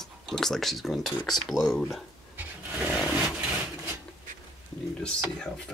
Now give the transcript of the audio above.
Looks like she's going to explode. You can just see how